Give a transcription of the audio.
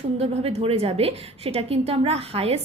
সুন্দরভাবে ধরে যাবে, সেটা কিন্তু আমরা হাইয়েস্ট।